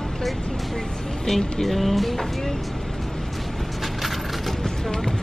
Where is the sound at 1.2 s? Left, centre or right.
Centre.